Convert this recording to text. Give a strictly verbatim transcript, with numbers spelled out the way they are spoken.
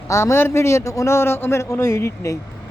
আমার ভিডিওতে কোনো রকমের কোনো এডিট নেই।